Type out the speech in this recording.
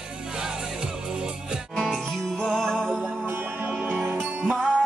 You are my.